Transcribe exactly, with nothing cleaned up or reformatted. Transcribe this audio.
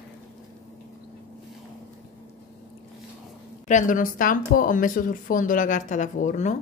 Prendo uno stampo, ho messo sul fondo la carta da forno.